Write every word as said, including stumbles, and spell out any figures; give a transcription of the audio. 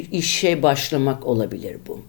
işe başlamak olabilir bu.